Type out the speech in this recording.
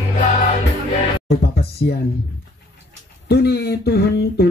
Topa Pasian, tuni tuhun tu